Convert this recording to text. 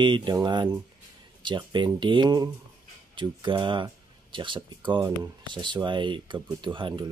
Dengan jack bending juga jack speakon sesuai kebutuhan dulur.